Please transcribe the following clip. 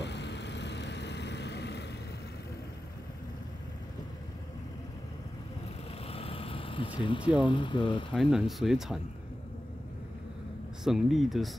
以前叫那个台南水产，省立的时。